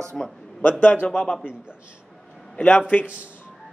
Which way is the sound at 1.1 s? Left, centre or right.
Centre.